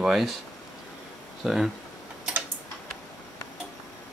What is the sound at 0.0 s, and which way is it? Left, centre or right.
Speech, centre.